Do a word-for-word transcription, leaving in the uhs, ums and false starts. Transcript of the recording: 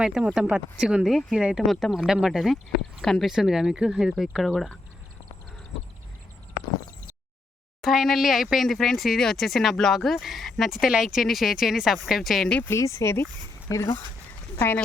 అయితే మొత్తం పచ్చిగా ఉంది. ఇదైతే మొత్తం అడ్డం పడ్డది, కనిపిస్తుంది కదా మీకు. ఇదిగో ఇక్కడ కూడా. ఫైనల్లీ అయిపోయింది ఫ్రెండ్స్. ఇది వచ్చేసి నా బ్లాగ్. నచ్చితే లైక్ చేయండి, షేర్ చేయండి, సబ్స్క్రైబ్ చేయండి ప్లీజ్. ఏది ఇదిగో ఫైనల్.